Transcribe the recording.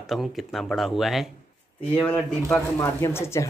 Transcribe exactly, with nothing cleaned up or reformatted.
हूँ कितना बड़ा हुआ है। तो ये वाला डिब्बा के माध्यम से।